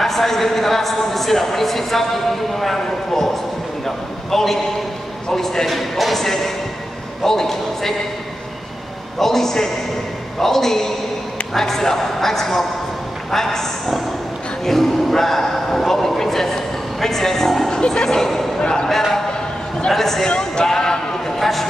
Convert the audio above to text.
Max is going to be the last one to sit up. When he sits up, you can give him a round of applause. Here we go. Goldie, Goldie stay, Goldie sit, Goldie sit, Goldie sit, Goldie. Max it up. Max, come on. Max. Yeah, right. Goldie, princess, princess, Susie, right, Bella, Bella sit, right, look at cash.